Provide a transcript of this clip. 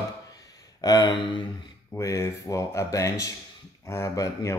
With, well, a bench, but you know,